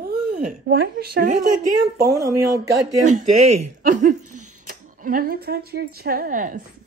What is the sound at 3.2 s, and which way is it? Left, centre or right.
Speech, right.